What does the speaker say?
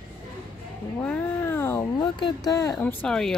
Wow, look at that. I'm sorry,